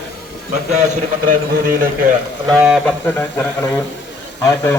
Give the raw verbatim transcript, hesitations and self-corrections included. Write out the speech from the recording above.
പഞ്ചാക്ഷരി മന്ത്രാനുഭൂതിയിലേക്ക് എല്ലാ ഭക്ത ജനങ്ങളെയും ആർദ്രമായി.